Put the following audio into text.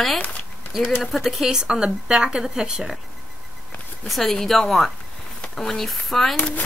It, you're going to put the case on the back of the picture, the side that you don't want. And when you find